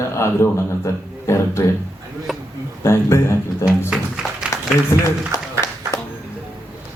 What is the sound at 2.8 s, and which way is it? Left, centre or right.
Speech, left.